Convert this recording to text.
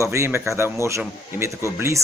Время, когда мы можем иметь такое близкое.